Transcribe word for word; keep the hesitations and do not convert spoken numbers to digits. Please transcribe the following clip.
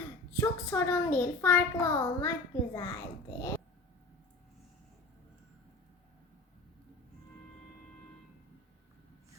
Çok sorun değil. Farklı olmak güzeldi.